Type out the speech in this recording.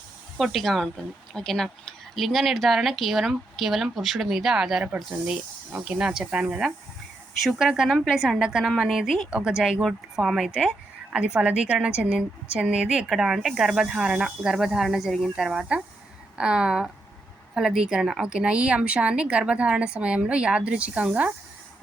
పొట్టిగా ఉంటుంది. ఓకేనా? లింగ నిర్ధారణ కేవలం కేవలం పురుషుడి మీద ఆధారపడుతుంది. ఓకేనా? చెప్పాను కదా. శుక్రకణం ప్లస్ అండకణం అనేది ఒక జైగోట్ ఫామ్ అయితే అది ఫలదీకరణ చెందేది ఎక్కడ అంటే గర్భధారణ జరిగిన తర్వాత ఫలదీకరణ. ఓకేనా? ఈ అంశాన్ని గర్భధారణ సమయంలో యాదృచ్ఛికంగా.